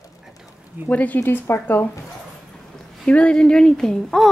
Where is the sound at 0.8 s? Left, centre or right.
Left.